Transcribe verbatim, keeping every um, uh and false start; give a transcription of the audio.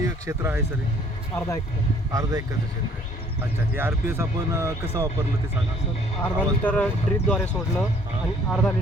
क्षेत्र आहे सर हे? अर्धा एकर. अर्धा एकरचं क्षेत्र आहे. अच्छा, हे R P S आपण अं, कसं वापरलं ते सांगा. सर, अर्धा लिटर ड्रीपद्वारे सोडलं आणि अर्धा.